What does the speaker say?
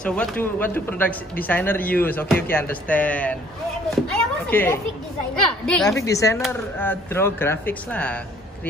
So what do product designer use? Okay, understand. I am also graphic designer. Yeah, graphic designer draw graphics lah.